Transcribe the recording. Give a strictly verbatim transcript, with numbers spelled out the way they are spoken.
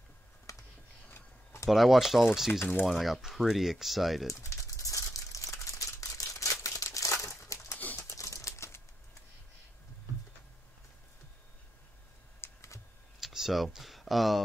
But I watched all of season one. I got pretty excited. So, um,